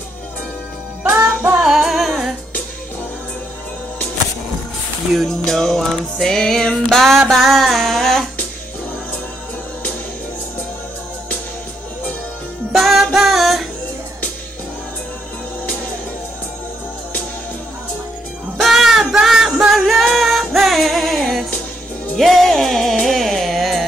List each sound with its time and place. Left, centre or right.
1.6 s music: centre
5.1 s music: centre
12.7 s music: centre
18.6 s music: centre